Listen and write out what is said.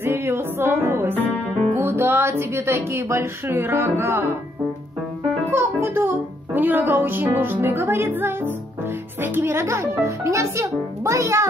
Удивился лось. Куда тебе такие большие рога? Как куда? Мне рога очень нужны, говорит заяц. С такими рогами меня все боятся.